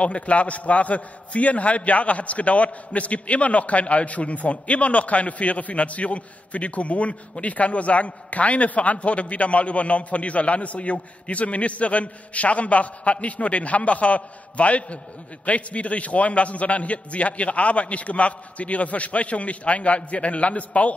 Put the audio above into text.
Auch eine klare Sprache. 4,5 Jahre hat es gedauert, und es gibt immer noch keinen Altschuldenfonds, immer noch keine faire Finanzierung für die Kommunen. Und ich kann nur sagen, keine Verantwortung wieder mal übernommen von dieser Landesregierung. Diese Ministerin Scharrenbach hat nicht nur den Hambacher Wald rechtswidrig räumen lassen, sondern sie hat ihre Arbeit nicht gemacht, sie hat ihre Versprechungen nicht eingehalten, sie hat eine Landesbau.